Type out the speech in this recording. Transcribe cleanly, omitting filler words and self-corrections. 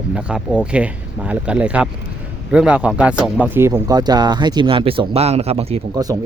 นะครับโอเคมาแล้วกันเลยครับ เรื่องราวของการส่งบางทีผมก็จะให้ทีมงานไปส่งบ้างนะครับ บางทีผมก็ส่ง